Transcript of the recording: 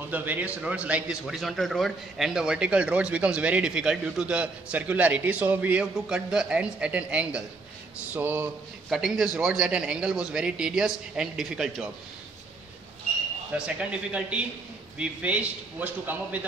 Of the various rods like this horizontal rod and the vertical rods becomes very difficult due to the circularity, so we have to cut the ends at an angle. So cutting these rods at an angle was very tedious and difficult job. The second difficulty we faced was to come up with